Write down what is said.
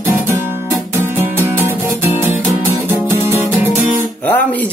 আমি।